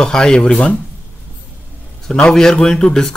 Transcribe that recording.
Hi everyone. So now we are going to discuss